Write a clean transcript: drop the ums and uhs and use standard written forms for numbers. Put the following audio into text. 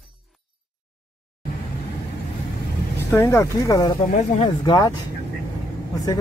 Estou indo aqui, galera, para mais um resgate. Você que